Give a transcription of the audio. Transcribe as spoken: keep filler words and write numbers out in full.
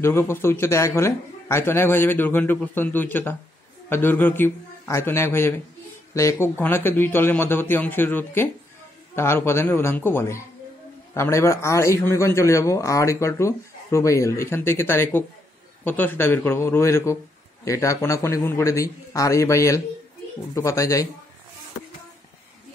দৈর্ঘ্য প্রস্থ উচ্চতা এক হলে আয়তন এক হয়ে যাবে, দৈর্ঘ্য ইন্টু প্রস্থ ইন্টু উচ্চতা বা দৈর্ঘ্য কিউব, আয়তন এক হয়ে যাবে। তাহলে একক ঘনকে দুই তলের মধ্যবর্তী অংশের রোধকে তার উপাদানের রোধাঙ্ক বলে। আমরা এবার আর এই সমীকরণ চলে যাব, R equal to rho by L. এখান থেকে তার একক কত সেটা বের করবো, রো এর একক, এটা কোনাকোনি গুণ করে দিই, আর এ বাই এল। উল্টো পাতায় যাই।